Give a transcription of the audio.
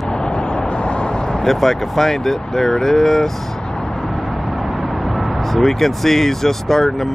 If I can find it, there it is. So we can see he's just starting to